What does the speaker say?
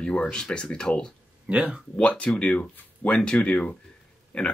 You are just basically told what to do, when to do, and a